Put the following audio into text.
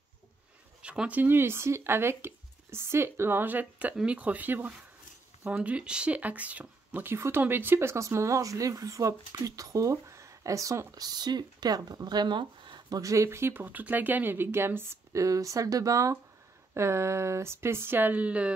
Je continue ici avec ces lingettes microfibres vendues chez Action. Donc il faut tomber dessus parce qu'en ce moment je les vois plus trop. Elles sont superbes, vraiment. Donc j'ai pris pour toute la gamme, il y avait gamme salle de bain, spéciale.